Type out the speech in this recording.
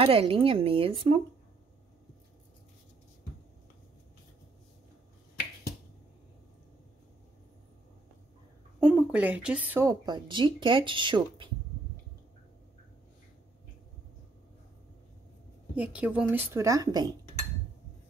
Amarelinha mesmo. Uma colher de sopa de ketchup. E aqui eu vou misturar bem.